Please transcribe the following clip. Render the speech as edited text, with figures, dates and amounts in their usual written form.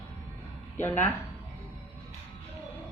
เดี๋ยวนะ